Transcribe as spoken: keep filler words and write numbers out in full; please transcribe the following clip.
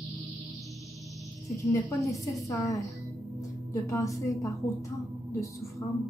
C'est qu'il n'est pas nécessaire de passer par autant de souffrances.